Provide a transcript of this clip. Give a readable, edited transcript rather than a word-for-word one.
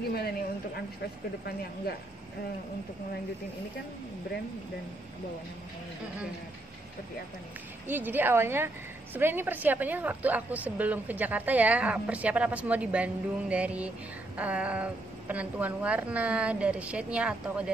Gimana nih untuk antisipasi ke depannya? Enggak, untuk melanjutin ini kan brand dan bawa nama kamu juga. Seperti apa nih? Iya, jadi awalnya sebenarnya ini persiapannya waktu aku sebelum ke Jakarta ya, persiapan apa semua di Bandung, dari penentuan warna, dari shade-nya atau.